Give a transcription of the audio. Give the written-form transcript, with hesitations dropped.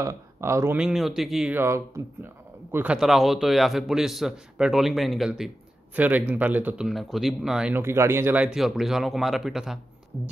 Roaming नहीं होती कि कोई ख़तरा हो तो, या फिर पुलिस पेट्रोलिंग पे नहीं निकलती। फिर एक दिन पहले तो तुमने खुद ही इन लोगों की गाड़ियाँ जलाई थी और पुलिस वालों को मारा पीटा था।